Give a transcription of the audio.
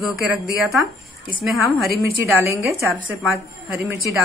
धो के रख दिया था। इसमें हम हरी मिर्ची डालेंगे, 4 से 5 हरी मिर्ची डाल।